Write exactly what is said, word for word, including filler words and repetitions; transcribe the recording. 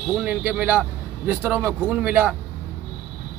खून इनके मिला, बिस्तरों में खून मिला।